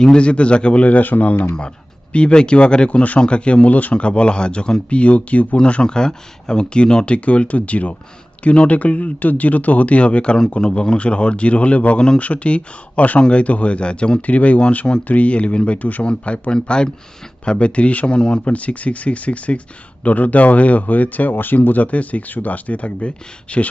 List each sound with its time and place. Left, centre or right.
0.2 s speech: left
3.9 s speech: left
4.9 s speech: left
5.5 s speech: left
11.9 s speech: left
12.2 s speech: left
14.2 s speech: left
16.0 s speech: left
18.4 s speech: left